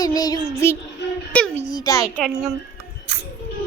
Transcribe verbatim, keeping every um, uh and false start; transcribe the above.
ഒരു വിട്ട് വീടായിട്ടാണ് ഞാൻ.